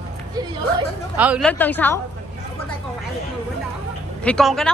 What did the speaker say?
Ừ, lên tầng 6. Bên đây còn lại một người bên đó. Thì còn cái đó.